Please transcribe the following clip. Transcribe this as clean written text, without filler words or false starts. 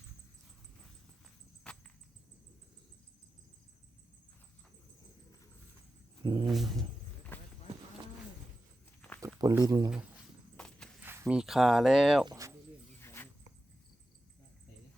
นี่ ตกปลิน มีค่าแล้ว